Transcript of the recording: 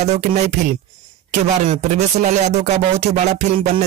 यादव की नई फिल्म के बारे में। प्रवेश लाल यादव का बहुत ही बड़ा फिल्म बनने।